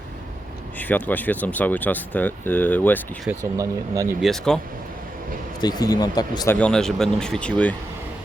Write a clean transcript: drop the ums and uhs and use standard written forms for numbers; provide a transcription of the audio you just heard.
Światła świecą cały czas, te łezki świecą na niebiesko. W tej chwili mam tak ustawione, że będą świeciły.